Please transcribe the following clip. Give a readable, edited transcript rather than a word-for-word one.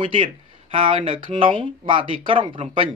មួយទៀតហើយនៅក្នុងបាទទីក្រុងភ្នំពេញ។